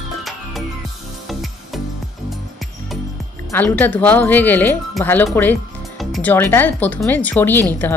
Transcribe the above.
আলুটা ধোয়া হয়ে গেলে ভালো করে জলটা প্রথমে ঝরিয়ে নিতে হবে।